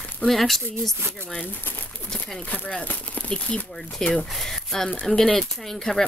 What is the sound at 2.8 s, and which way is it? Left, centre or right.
Speech, left.